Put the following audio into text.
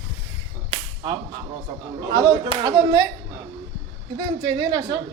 അതൊന്ന് ഇത് ചെയ്തതിനു ശേഷം.